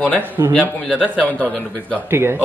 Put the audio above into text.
Phone है, ये आपको मिल जाता है 7000 रुपीज का। ठीक है।